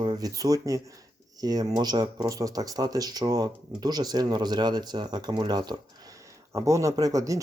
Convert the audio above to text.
Відсутні, і може просто так стати, що дуже сильно розрядиться акумулятор. Або, наприклад,